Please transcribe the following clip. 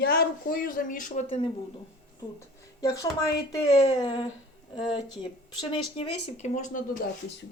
Я рукою замішувати не буду тут. Якщо маєте ті пшеничні висівки, можна додати сюди.